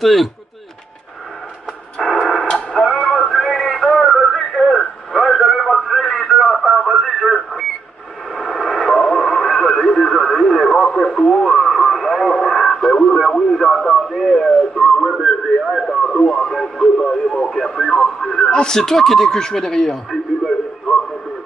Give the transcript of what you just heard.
J'avais modulé les deux, vas-y Gilles. Ouais, j'avais modulé les deux ensemble, vas-y Gilles. Bon, désolé, désolé, mais bon, c'est pour Ben oui, j'entendais sur le web SDR tantôt en train de préparer mon café, mon petit déjeuner. Ah, c'est toi qui as des quechua derrière. Et puis, ben, j'ai dit,